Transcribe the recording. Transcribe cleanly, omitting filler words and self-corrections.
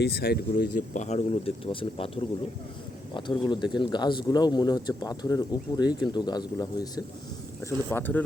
এই সাইডগুলো, এই যে পাহাড়গুলো দেখতে পাচ্ছেন, পাথরগুলো দেখেন, গাছগুলাও মনে হচ্ছে পাথরের উপরেই কিন্তু গাছগুলা হয়েছে। আসলে পাথরের।